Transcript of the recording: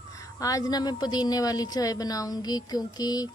आज ना मैं पुदीने वाली चाय बनाऊंगी, क्योंकि।